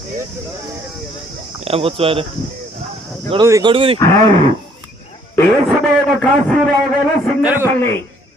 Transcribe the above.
ఏం వచ్చు గొడుగుది గొడుగుది. ఏసుబోయిన కాశీరావు గారు, సింగరపల్లి.